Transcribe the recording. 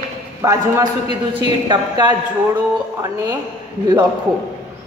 બાજુમાં શું કીધું છે? ટપકા જોડો અને લખો.